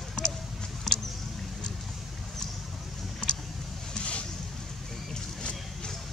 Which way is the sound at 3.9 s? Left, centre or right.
Left.